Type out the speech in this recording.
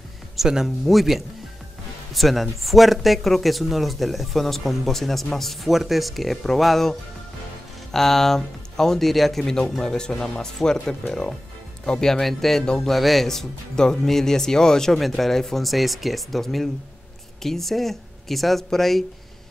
Suenan muy bien. Suenan fuerte, creo que es uno de los teléfonos con bocinas más fuertes que he probado. Aún diría que mi Note 9 suena más fuerte, pero obviamente el Note 9 es 2018, mientras el iPhone 6, que es 2015, quizás por ahí.